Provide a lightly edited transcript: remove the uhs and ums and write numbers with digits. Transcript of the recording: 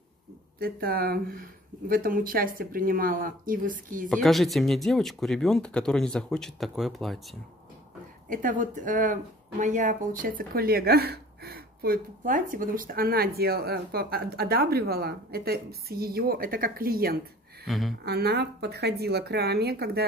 Это в этом участие принимала и в эскизе. Покажите мне девочку, ребенка, которая не захочет такое платье. Это вот моя, получается, коллега по платью, потому что она делала, одабривала, это с ее, это как клиент. Угу. Она подходила к раме, когда